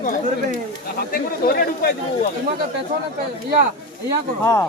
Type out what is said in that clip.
হাতে করে ধরে ঢুকাই দিব। তোমাকে পেছনে ইয়া ইয়া করো।